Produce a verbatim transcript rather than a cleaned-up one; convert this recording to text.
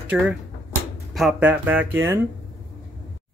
Pop that back in.